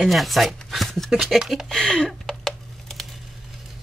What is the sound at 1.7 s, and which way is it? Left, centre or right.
Speech, left.